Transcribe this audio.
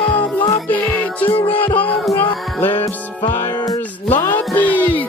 Lumpy, two-run home run. Lifts, fires, Lumpy!